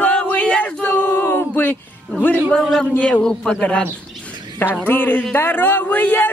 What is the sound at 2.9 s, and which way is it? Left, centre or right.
Speech, left.